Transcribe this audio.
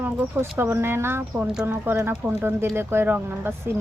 আমাকে খোঁজ খবর নেয় না, ফোন টোনও করে না, ফোন টোন দিলে কয় রং নাম্বার চিনি।